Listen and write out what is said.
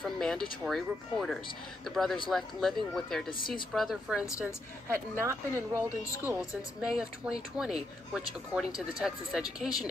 From mandatory reporters. The brothers left living with their deceased brother, for instance, had not been enrolled in school since May of 2020, which, according to the Texas Education